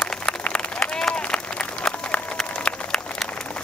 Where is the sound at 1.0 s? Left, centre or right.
Left.